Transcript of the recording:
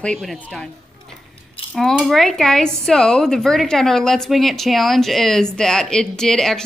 Plate when it's done. All right, guys, so the verdict on our Let's Wing It challenge is that it did actually